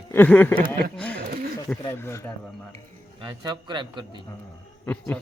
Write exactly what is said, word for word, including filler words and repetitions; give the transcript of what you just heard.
Subscribe વધારવા મારે. હા, સબસ્ક્રાઇબ કરી દીજો. હા.